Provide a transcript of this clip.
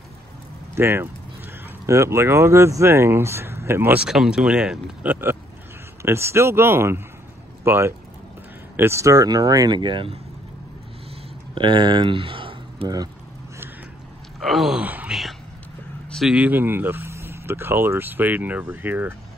Damn. Yep, like all good things, it must come to an end. It's still going, but it's starting to rain again. And, yeah. Oh, man. See, even the color's fading over here.